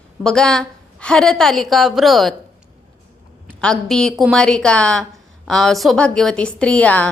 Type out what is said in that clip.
बघा, हरतालिका व्रत अगदी कुमारिका, सौभाग्यवती स्त्रिया.